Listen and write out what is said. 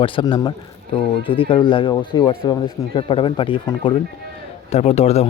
WhatsApp number. তো যদি কারোর লাগে অবশ্যই হোয়াটসঅ্যাপে আমাদের স্ক্রিনশট পাঠাবেন, পাঠিয়ে ফোন করবেন, তারপর দরদাম।